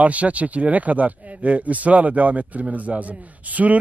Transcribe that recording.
Arşa çekilene kadar ısrarla devam ettirmeniz lazım. Sururi.